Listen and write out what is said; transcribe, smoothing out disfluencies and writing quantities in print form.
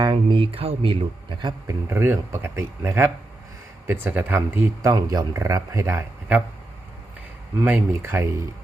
างมีเข้ามีหลุดนะครับ เป็นเรื่องปกตินะครับ เป็นสัจธรรมที่ต้องยอมรับให้ได้นะครับ ไม่มีใคร